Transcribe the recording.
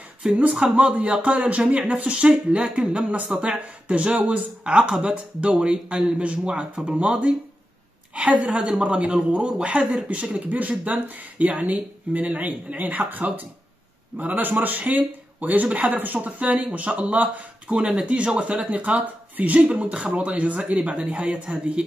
في النسخة الماضية قال الجميع نفس الشيء، لكن لم نستطع تجاوز عقبة دوري المجموعات. فبلماضي حذر هذه المرة من الغرور، وحذر بشكل كبير جدا يعني من العين. العين حق خوتي، ما راناش مرشحين ويجب الحذر في الشوط الثاني، وإن شاء الله تكون النتيجة وثلاث نقاط في جيب المنتخب الوطني الجزائري بعد نهاية هذه.